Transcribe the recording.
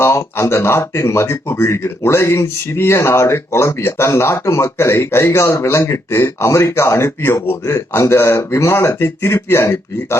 அந்த நாட்டின் மதிப்பு வீழ்கிறது. உலகின் சிறிய நாடு கொலம்பியா தன் நாட்டு மக்களை கைகால் விலங்கிட்டு அமெரிக்கா அனுப்பிய போது அந்த விமானத்தை திருப்பி அனுப்பி.